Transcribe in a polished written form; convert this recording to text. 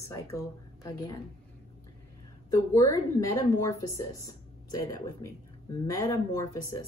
Cycle again. The word metamorphosis, say that with me, metamorphosis.